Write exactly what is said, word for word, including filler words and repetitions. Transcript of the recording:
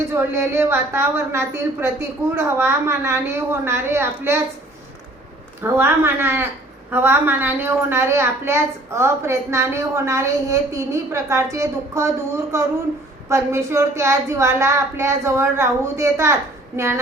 जोडलेले, वातावरणातील प्रतिकूल हवामानाने होणारे, आपल्याच हवामाना हवामानाने होणारे, आपल्याच अप्रयत्नाने होणारे हे तिन्ही प्रकारचे दुःख दूर करून परमेश्वर त्या जीवाला आपल्या जवळ राहू देतात. ज्ञाना.